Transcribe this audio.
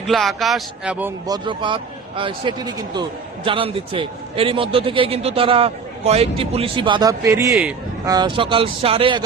মেঘলা আকাশ এবং বজ্রপাত সেটিরই কিন্তু জানান দিচ্ছে। এরই মধ্য থেকে কিন্তু তারা কয়েকটি পুলিশি বাধা পেরিয়ে সকাল 11:30।